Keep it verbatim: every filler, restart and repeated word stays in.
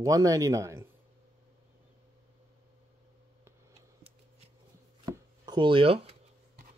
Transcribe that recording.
one ninety-nine. Coolio.